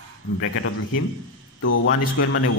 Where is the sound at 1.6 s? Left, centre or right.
Left.